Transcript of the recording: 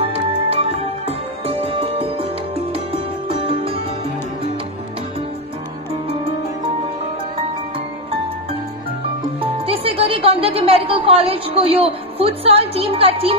त्यसै गरी गण्डकी मेडिकल कलेजको यो फुटसल टिमका टिम।